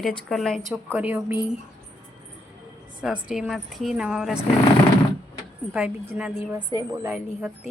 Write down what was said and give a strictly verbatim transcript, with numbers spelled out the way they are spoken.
Marriage કરેલા છોકરીઓ બી સાસરીમાંથી નવા વર્ષના ભાઈબીજના દિવસે બોલાવેલી હતી.